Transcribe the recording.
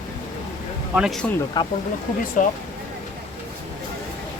অনেক সুন্দর, কাপড়গুলো খুবই সফট।